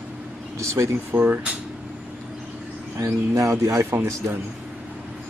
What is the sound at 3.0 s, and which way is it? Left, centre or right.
Speech, right.